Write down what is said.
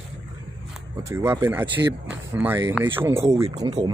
ก็ถือว่าเป็นอาชีพใหม่ในช่วงโควิดของผม